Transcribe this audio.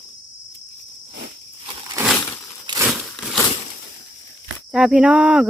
จ้าพี่น้อง